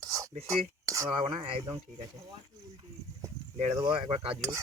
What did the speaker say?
বেশি গলাবো না, একদম ঠিক আছে। লেড়ে দেবো একবার কাজু।